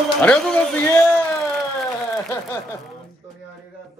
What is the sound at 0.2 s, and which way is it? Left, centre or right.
A man's voice, centre.